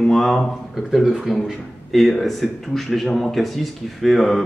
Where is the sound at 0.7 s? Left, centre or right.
Centre.